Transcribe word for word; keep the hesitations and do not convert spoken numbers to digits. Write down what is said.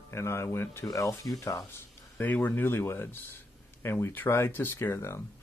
And I went to Elf, Utah. They were newlyweds, and we tried to scare them.